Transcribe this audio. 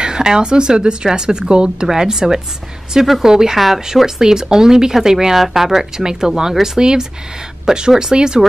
I also sewed this dress with gold thread, so it's super cool. We have short sleeves only because I ran out of fabric to make the longer sleeves, but short sleeves work.